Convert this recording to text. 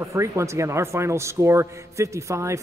Creek. Once again, our final score, 55.